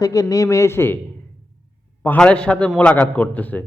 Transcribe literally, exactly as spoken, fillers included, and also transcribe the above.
থেকে নেমে এসে পাহাড়ের সাথে মোলাকাত করতেছে।